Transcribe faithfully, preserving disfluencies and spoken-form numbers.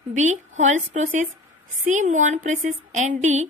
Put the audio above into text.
B Hall's process, C Mond process and D.